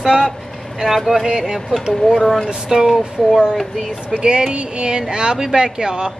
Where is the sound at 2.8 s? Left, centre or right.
Centre.